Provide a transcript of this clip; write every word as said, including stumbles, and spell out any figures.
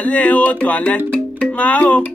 Aller aux toilettes. Mao.